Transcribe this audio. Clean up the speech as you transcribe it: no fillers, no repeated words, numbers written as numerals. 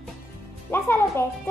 La salopette.